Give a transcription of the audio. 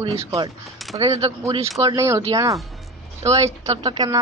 पूरी स्क्वाड। और जब तक पूरी स्क्वाड नहीं होती है ना तो गाइस तब तक क्या नाम।